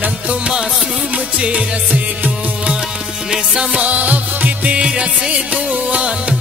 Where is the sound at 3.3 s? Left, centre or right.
Right.